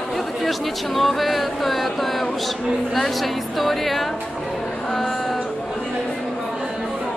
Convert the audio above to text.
Je to tiež niečo nové, to je už ďalšia história.